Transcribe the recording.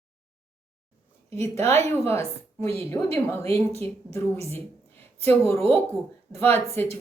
Вітаю вас, мої любі маленькі друзі! Цього року, 20.